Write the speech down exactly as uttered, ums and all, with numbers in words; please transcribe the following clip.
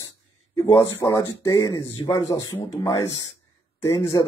E gosto de falar de tênis, de vários assuntos, mas tênis é